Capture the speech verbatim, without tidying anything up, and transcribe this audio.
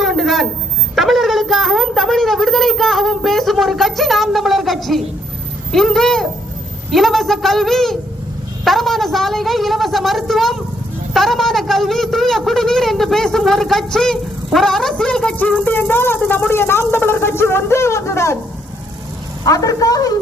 ஒன்றுதான். தமிழர்களுக்காகவும் தமிழின விடுதலைக்காகவும் பேசும் ஒரு கட்சி நாம் தமிழர் கட்சி. இன்று இலவச கல்வி, தரமான சாலைகள், இலவச மருத்துவம், தரமான கல்வி, தூய குடிநீர் என்று பேசும் ஒரு கட்சி, ஒரு அரசியல் கட்சி உண்டு என்றால் அது நம்முடைய நாம் தமிழர் கட்சி ஒன்றே ஒன்றுதான். அதற்காக.